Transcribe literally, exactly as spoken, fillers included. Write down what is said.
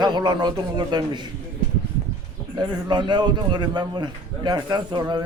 Ulan odun kır demiş. Demiş ulan ne odun kırayım ben bunu yaştan sonra.